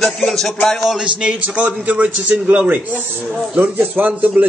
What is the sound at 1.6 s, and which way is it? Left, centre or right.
A man's voice, right.